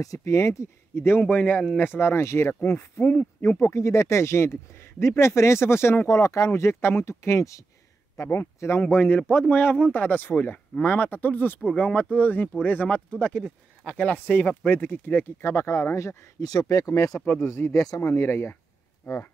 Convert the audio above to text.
Recipiente e dê um banho nessa laranjeira com fumo e um pouquinho de detergente. De preferência você não colocar no dia que está muito quente, tá bom? Você dá um banho nele, pode molhar à vontade as folhas, mas mata todos os purgão, mata todas as impurezas, mata tudo aquela seiva preta que cria, que acaba com a laranja, e seu pé começa a produzir dessa maneira aí, ó.